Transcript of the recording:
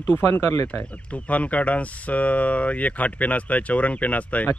तूफान कर लेता है? तूफान का डांस ये खाट पे नाचता है, चौरंग पे नाचता है।